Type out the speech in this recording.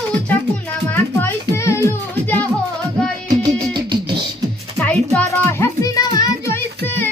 चकुनवा कैसे लूजा हो गई। टाइट रहे सिनवा जैसे।